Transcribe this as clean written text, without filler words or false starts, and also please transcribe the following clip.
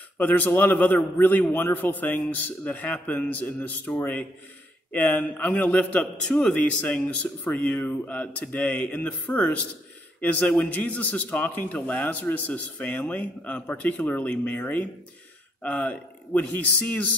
But there's a lot of other really wonderful things that happens in this story. And I'm going to lift up two of these things for you today. And the first is that when Jesus is talking to Lazarus' family, particularly Mary, when he sees